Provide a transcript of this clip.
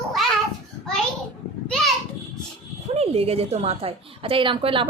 এখনই লেগে যেত মাথায়। আচ্ছা, এরম করে লাফ।